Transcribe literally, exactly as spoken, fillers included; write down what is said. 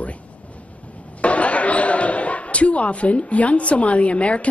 Too often, young Somali Americans.